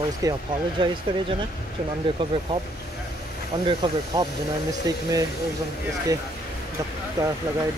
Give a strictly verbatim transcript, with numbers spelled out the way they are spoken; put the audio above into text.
उसके apologize करे जना चुन undercover cop undercover cop जना mistake में उसके धक्का लगाए।